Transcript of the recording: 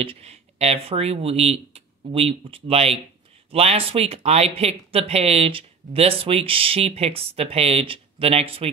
Every week, last week I picked the page. This week she picks the page. The next week